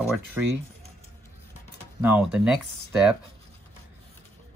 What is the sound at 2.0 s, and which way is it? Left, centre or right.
Speech, centre.